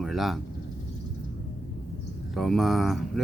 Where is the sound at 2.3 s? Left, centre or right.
Centre.